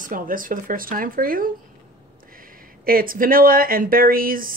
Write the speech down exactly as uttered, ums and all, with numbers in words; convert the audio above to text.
Smell this for the first time for you. It's vanilla and berries.